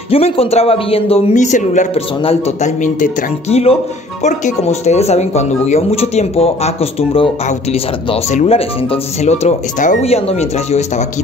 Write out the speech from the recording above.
Yo me encontraba viendo mi celular personal totalmente tranquilo, porque como ustedes saben, cuando bugueo mucho tiempo acostumbro a utilizar dos celulares. Entonces el otro estaba bugueando mientras yo estaba aquí.